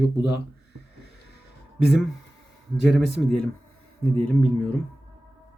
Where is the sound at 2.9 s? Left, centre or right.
Centre.